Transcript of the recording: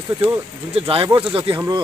यस्तो थियो, जुन चाहिँ ड्राइभर छ, जति हाम्रो।